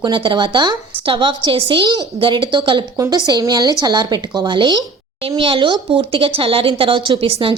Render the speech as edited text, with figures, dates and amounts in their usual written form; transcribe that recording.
తర్వాత stove off చేసి గరిటెతో కలుపుకుంటూ సేమియాల్ని చల్లారి పెట్టుకోవాలి. సేమియాలు పూర్తిగా చల్లారిన తర్వాత చూపిస్తున్నాను.